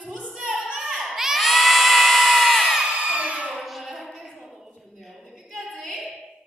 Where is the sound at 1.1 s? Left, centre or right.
Centre.